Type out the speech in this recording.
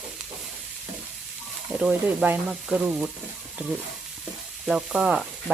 โรยด้วยใบมะกรูดหรือ แล้วก็